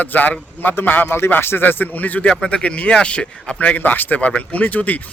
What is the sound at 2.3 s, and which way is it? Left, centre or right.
A man's voice, centre.